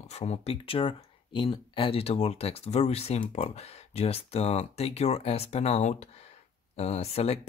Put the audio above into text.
From a picture in editable text. Very simple. Just take your S Pen out, select